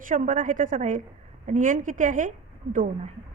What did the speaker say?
100 आहे तसं राहील आणि एन किती आहे? 2 आहे.